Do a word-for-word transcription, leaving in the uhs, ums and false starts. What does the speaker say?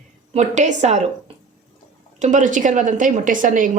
ಮೊಟ್ಟೆ ಸಾರು. ತುಂಬ ರುಚಿಕರವಾದಂಥ ಈ ಮೊಟ್ಟೆ ಸಾರನ್ನ ಹೇಗೆ.